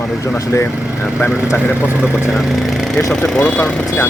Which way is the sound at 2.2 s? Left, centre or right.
Centre.